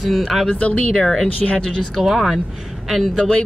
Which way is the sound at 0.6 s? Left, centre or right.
Left.